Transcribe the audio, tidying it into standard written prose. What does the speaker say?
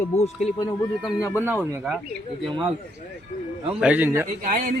Burj Khalifa ને બધું તમે ત્યાં બનાવો ને. હા, એ કે હું આવીશ. એ કે અહીંયા.